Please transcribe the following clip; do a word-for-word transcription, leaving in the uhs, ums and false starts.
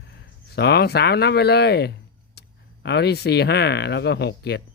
สองสามนับไปเลย เอาที่สี่ห้าแล้วก็หกเจ็ด